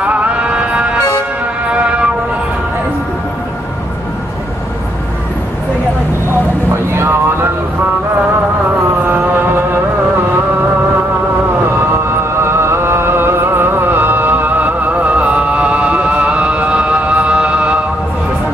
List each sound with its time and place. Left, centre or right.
0.0 s music: centre
6.9 s a sound: right
9.0 s mantra: right
11.9 s music: right; by 17.7 s centre